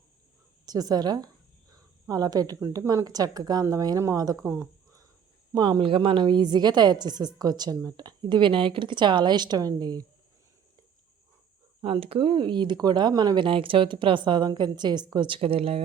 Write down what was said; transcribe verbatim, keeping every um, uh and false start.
చూసారా, అలా పెట్టుకుంటే మనకు చక్కగా అందమైన మోదకం మామూలుగా మనం ఈజీగా తయారు చేసేసుకోవచ్చు అనమాట. ఇది వినాయకుడికి చాలా ఇష్టం అండి. అందుకు ఇది కూడా మన వినాయక చవితి ప్రసాదం కింద చేసుకోవచ్చు కదా ఇలాగ.